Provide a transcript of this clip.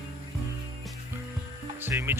Kasi medyo